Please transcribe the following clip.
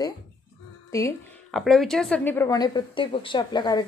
3. आपल्या विचारसरणीप्रमाणे प्रत्येक पक्ष आपल्या कार्य.